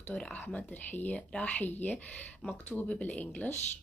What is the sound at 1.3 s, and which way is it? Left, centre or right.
Speech, left.